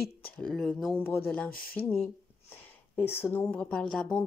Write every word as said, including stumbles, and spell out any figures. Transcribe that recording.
Le nombre de l'infini. Et ce nombre parle d'abondance.